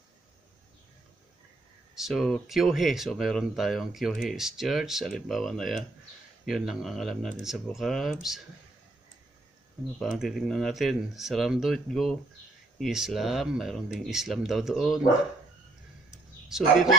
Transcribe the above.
So, Kyohe. So, meron tayong Kyohe is church. Halimbawa na yan. Yun lang ang alam natin sa vocabs. Ano pa ang titingnan natin? Saramdo go Islam. Mayroon ding Islam daw doon. So, dito